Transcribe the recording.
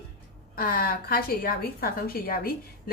အာခါးရှည်ရပြီ၊စဆုံးရှည်ရပြီ။